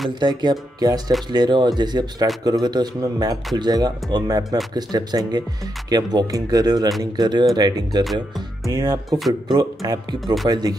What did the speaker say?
मिलता है कि आप क्या स्टेप्स ले रहे हो, और जैसे आप स्टार्ट करोगे तो इसमें मैप खुल जाएगा और मैप में आपके स्टेप्स आएंगे कि आप वॉकिंग कर रहे हो, रनिंग कर रहे हो या राइडिंग कर रहे हो। ये मैं आपको फिटप्रो ऐप की प्रोफाइल दिखी।